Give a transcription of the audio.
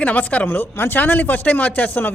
నమస్కారములు. మన ఛానల్ని first time watch చేస్తున్న.